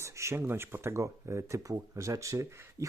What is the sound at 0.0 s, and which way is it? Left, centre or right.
Speech, right.